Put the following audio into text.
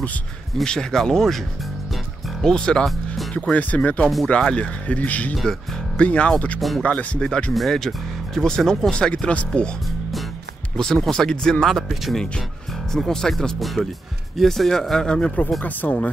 E enxergar longe? Ou será que o conhecimento é uma muralha erigida, bem alta, tipo uma muralha assim da Idade Média, que você não consegue transpor? Você não consegue dizer nada pertinente. Você não consegue transpor aquilo ali. E essa aí é a minha provocação, né?